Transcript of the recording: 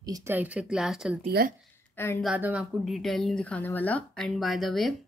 इस टाइप से क्लास चलती है। एंड ज़्यादा मैं आपको डिटेल नहीं दिखाने वाला। And by the way.